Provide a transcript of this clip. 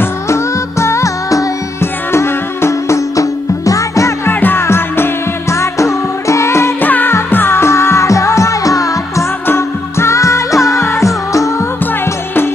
રૂપૈયા. લાડકડાને લાડુડે જમાડો, હાથમાં આલો રૂપૈયા.